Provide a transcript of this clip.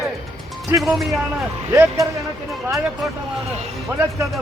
കൃഷിഭൂമിയാണ്, acre കണക്കിന് വാഴത്തോട്ടമാണ് കൊലച്ചത്.